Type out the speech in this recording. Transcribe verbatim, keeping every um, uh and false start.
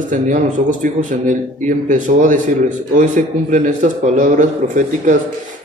Tenían los ojos fijos en él, y empezó a decirles: Hoy se cumplen estas palabras proféticas.